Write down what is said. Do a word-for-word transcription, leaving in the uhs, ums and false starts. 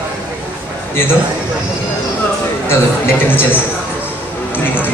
দিয়ে দাও দাদা, লেপটা নিচে আছে, তুলি।